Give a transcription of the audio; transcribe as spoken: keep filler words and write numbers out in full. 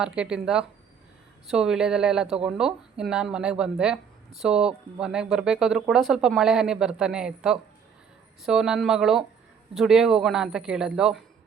ಮಾರ್ಕೆಟಿಂದ. So ವೀಳ್ಯದೆಲೆ ಎಲ್ಲ ತೊಗೊಂಡು ಇನ್ನು ನಾನು ಮನೆಗೆ ಬಂದೆ. ಸೊ ಮನೆಗೆ ಬರಬೇಕಾದ್ರೂ ಕೂಡ ಸ್ವಲ್ಪ ಮಳೆ ಹನಿ ಬರ್ತಾನೆ ಇತ್ತು. ಸೊ ನನ್ನ ಮಗಳು ಜುಡಿಯೋಗೆ ಹೋಗೋಣ ಅಂತ ಕೇಳಿದ್ಲು.